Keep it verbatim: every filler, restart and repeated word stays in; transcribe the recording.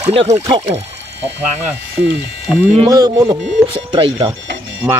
វានៅក្នុងថុក ថុកខ្លាំងហ៎ មើលមុនត្រីដល់។